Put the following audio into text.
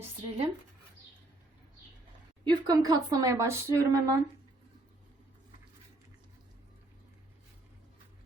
Yerleştirelim. Yufkamı katlamaya başlıyorum hemen.